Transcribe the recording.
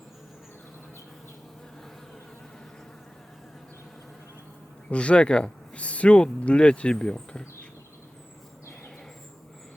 Жека, все для тебя, короче.